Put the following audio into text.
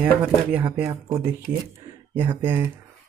मतलब यहाँ पे आपको देखिए, यहाँ पे।